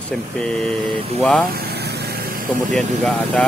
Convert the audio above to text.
SMP 2, kemudian juga ada